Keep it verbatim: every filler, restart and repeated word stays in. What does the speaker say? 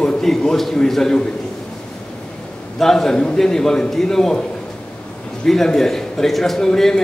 Od tih gostiju i zaljubiti. Dan zaljubljeni, Valentinovo, zbilja je prekrasno vrijeme.